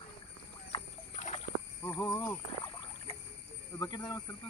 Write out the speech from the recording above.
ಓಹೋ, ಬಕೆಟ್ ಸ್ವಲ್ಪ.